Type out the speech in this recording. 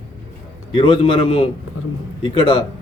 ఈరోజు మనము ఇక్కడ.